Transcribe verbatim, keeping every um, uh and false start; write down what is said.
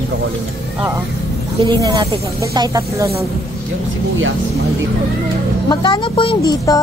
Broccoli niya. Oo. Bili na natin yun. Bili tayo tatlo nun. Yung sibuyas, mahal dito. Magkano po yung dito?